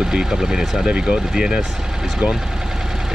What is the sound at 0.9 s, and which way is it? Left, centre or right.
Speech, right.